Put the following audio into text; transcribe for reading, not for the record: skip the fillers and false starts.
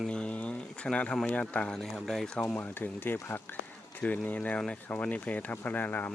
นี้คณะธรรมยาตรานะครับได้เข้ามาถึงที่พัก คืนนี้แล้วนะครับวันนี้เพทัพพระราม